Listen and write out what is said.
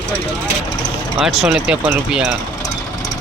853 રૂપિયા.